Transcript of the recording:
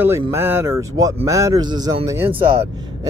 Really matters. What matters is on the inside.